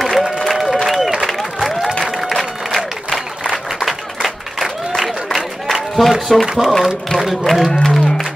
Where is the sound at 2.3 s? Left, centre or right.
Centre.